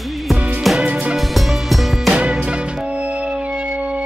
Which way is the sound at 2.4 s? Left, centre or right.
Right.